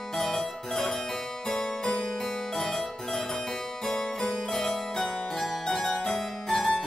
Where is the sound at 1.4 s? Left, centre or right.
Centre.